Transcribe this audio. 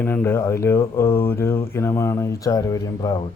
ഉണ്ട്. അതിൽ ഒരു ഇനമാണ് ഈ ചാരവരിയൻ പ്രാവ്.